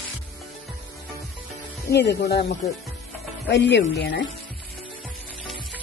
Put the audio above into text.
ഇനി ഇത് കൂടെ നമുക്ക് വലിയ ഉള്ളിയാണ്.